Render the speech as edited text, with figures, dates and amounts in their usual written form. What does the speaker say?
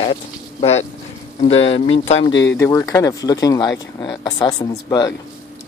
But in the meantime, they were kind of looking like assassin's bug.